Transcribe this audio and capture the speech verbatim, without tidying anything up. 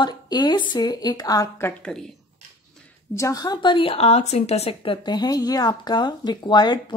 और ए से एक आर्क कट करिए। जहां पर ये आर्क्स इंटरसेक्ट करते हैं ये आपका रिक्वायर्ड।